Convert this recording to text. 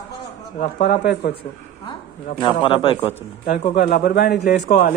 రప్ప రప్ప ఎక్కొచ్చు. రప్ప రప్ప ఎక్కొచ్చు. దానికి ఒక రబ్బర్ బ్యాండ్ ఇట్లా వేసుకోవాలి.